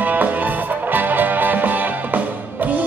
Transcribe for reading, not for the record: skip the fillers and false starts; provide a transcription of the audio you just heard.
(no speech)